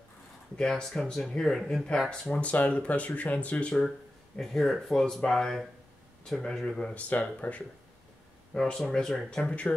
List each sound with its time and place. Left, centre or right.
0.6 s speech: centre
2.0 s speech: centre
4.4 s speech: centre
6.8 s speech: left
8.5 s speech: centre